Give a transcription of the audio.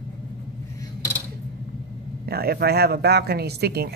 Now, if I have a balcony sticking